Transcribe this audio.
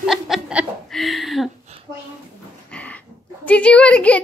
Did you want to get